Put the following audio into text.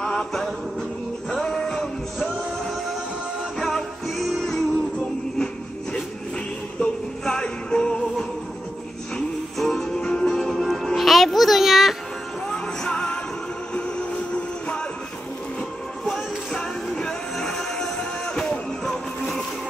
奔腾射雕英雄，天地都在我心中。还不懂呀。黄沙路万里，关山月隆冬。